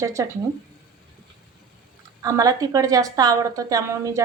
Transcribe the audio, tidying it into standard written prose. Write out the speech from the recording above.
चटणी. आम्हाला तिखट जास्त आवडतं, त्यामुळे मी.